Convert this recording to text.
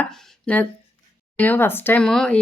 నేను first time.